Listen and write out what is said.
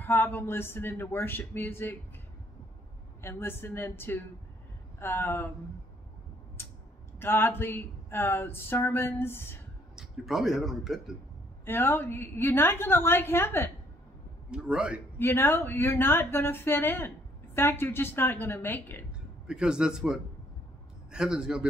Problem listening to worship music and listening to godly sermons. You probably haven't repented. You know, you're not going to like heaven. Right. You know, you're not going to fit in. In fact, you're just not going to make it. Because that's what heaven's going to be.